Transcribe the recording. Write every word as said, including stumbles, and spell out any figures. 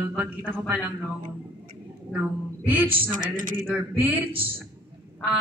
Pagkita ko pa lang nung, nung pitch, nung elevator pitch.